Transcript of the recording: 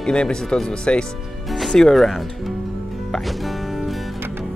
E lembrem-se todos vocês, see you around. Bye.